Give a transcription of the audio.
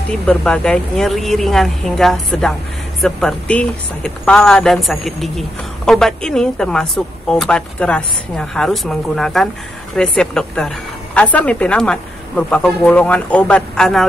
Berbagai nyeri ringan hingga sedang, seperti sakit kepala dan sakit gigi. Obat ini termasuk obat keras yang harus menggunakan resep dokter. Asam mefenamat merupakan golongan obat